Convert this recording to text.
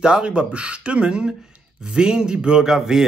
Darüber bestimmen, wen die Bürger wählen.